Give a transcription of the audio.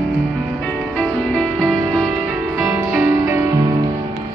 (no speech)